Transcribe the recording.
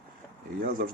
І я завжди.